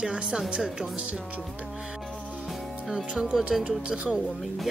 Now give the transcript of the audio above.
加上侧装饰珠的。穿过珍珠之后，我们一样。